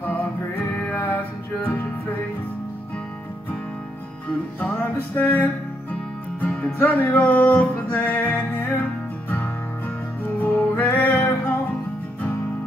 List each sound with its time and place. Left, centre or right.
0.0 s music: left
5.2 s music: left
10.4 s music: left